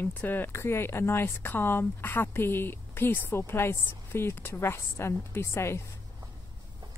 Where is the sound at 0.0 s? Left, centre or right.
Left.